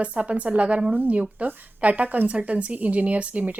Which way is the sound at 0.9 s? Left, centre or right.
Right.